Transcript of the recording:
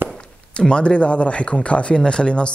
ما أدري إذا هذا راح يكون كافي انه يخلي ناس.